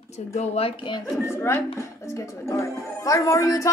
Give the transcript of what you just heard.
To go like and subscribe. Let's get to it. Alright, Fire Mario time.